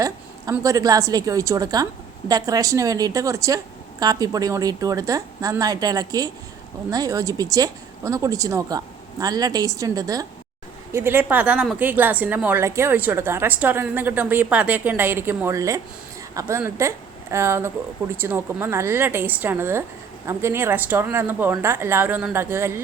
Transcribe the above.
നമുക്കൊരു ഗ്ലാസ്സിലേക്ക് ഒഴിച്ചു കൊടുക്കാം. ഡെക്കറേഷന് വേണ്ടിയിട്ട് കുറച്ച് കാപ്പിപ്പൊടിയും കൂടി ഇട്ട് കൊടുത്ത് നന്നായിട്ട് ഇളക്കി ഒന്ന് യോജിപ്പിച്ച് ഒന്ന് കുടിച്ച് നോക്കാം. നല്ല ടേസ്റ്റ് ഉണ്ട് ഇത്. ഇതിലെ പത നമുക്ക് ഈ ഗ്ലാസിന്റെ മുകളിലേക്ക് ഒഴിച്ചു കൊടുക്കാം. റെസ്റ്റോറൻറ്റിൽ നിന്ന് കിട്ടുമ്പോൾ ഈ പതയൊക്കെ ഉണ്ടായിരിക്കും മുകളിൽ. അപ്പോൾ എന്നിട്ട് ഒന്ന് കുടിച്ച് നോക്കുമ്പോൾ നല്ല ടേസ്റ്റാണിത്. നമുക്കിനി റെസ്റ്റോറൻറ്റൊന്നും പോകണ്ട, എല്ലാവരും ഒന്ന് ഉണ്ടാക്കുക.